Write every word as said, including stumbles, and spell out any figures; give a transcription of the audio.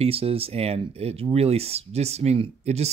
Pieces, and it really just, I mean, it just